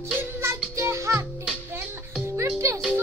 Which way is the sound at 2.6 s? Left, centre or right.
Right.